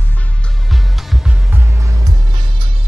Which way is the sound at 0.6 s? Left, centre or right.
Centre.